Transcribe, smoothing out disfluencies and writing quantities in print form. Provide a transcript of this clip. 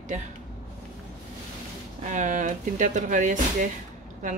এটা তিনটা তরকারি আজকে।